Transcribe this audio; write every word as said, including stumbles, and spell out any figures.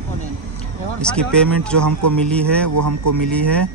इसकी पेमेंट जो हमको मिली है वो हमको मिली है।